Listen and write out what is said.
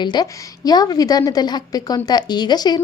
ಹೇಳಿದೆ. ಯಾವ ವಿಧಾನದಲ್ಲಿ ಹಾಕಬೇಕು ಅಂತ ಈಗ ಶೇರ್.